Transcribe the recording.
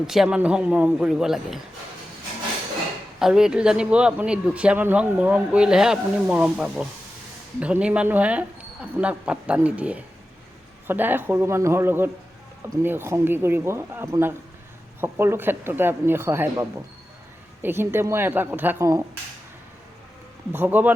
দুখীয়া মানুহক মৰম কৰিব লাগে। আৰু এইটো জানিব, আপুনি দুখীয়া মানুহক মৰম কৰিলেহে আপুনি মৰম পাব। ধনী মানুহে আপোনাক পাত্তা নিদিয়ে। সদায় সৰু মানুহৰ লগত আপুনি সংগী কৰিব, আপোনাক সকলো ক্ষেত্ৰতে আপুনি সহায় পাব। এইখিনিতে মই এটা কথা কওঁ, ভগৱান।